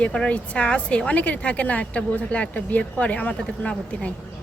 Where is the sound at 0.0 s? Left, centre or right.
Centre.